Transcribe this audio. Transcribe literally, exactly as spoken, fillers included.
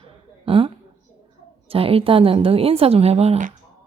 어? 자, 일단은 너 인사 좀 해봐라.